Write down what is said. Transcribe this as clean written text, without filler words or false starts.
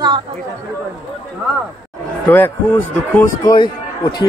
তো এখোজ দুখোজকৈ উঠি।